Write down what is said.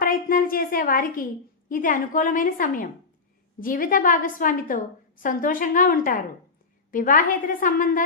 ప్రయత్నాలు చేసే వారికి ఇది అనుకూలమైన సమయం. జీవిత భాగస్వామితో సంతోషంగా ఉంటారు. వివాహేతర సంబంధాలు.